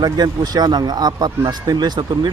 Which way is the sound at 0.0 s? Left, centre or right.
Right.